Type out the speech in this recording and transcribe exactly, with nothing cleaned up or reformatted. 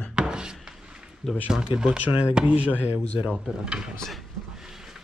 Dove c'ho anche il boccione grigio che userò per altre cose.